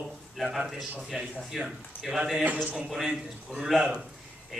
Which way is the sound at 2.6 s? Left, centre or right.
Centre.